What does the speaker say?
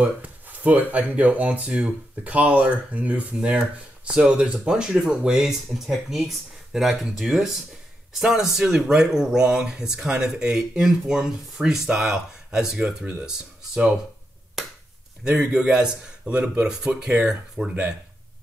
Foot, I can go onto the collar and move from there. So there's a bunch of different ways and techniques that I can do this. It's not necessarily right or wrong. It's kind of a informed freestyle as you go through this. So there you go, guys. A little bit of foot care for today.